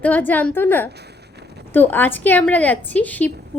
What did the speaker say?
তো আর জানতো না। তো আজকে আমরা যাচ্ছি শিবপুর।